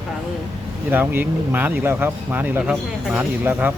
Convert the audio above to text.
ฝ่ามือ อีหลาอุ๋งอิ๋งหมานอีกแล้วครับหมานอีกแล้วครับหมานอีกแล้วครับ